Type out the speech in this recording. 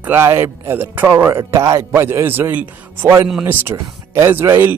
Described as a terror attack by the Israel foreign minister. Israel.